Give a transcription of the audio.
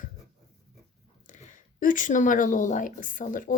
3 numaralı olay ısı alır. O